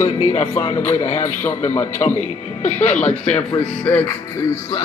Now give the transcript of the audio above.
Couldn't eat, I find a way to have something in my tummy. Like Sanford said.